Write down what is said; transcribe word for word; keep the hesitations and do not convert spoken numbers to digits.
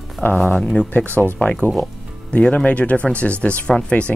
uh, new Pixels by Google. The other major difference is this front-facing